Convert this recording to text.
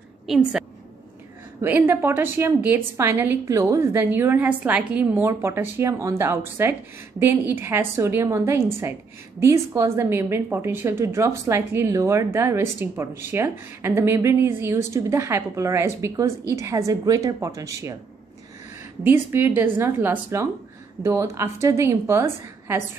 Inside. When the potassium gates finally close, the neuron has slightly more potassium on the outside than it has sodium on the inside. This causes the membrane potential to drop slightly lower the resting potential, and the membrane is used to be the hyperpolarized because it has a greater potential. This period does not last long, though after the impulse has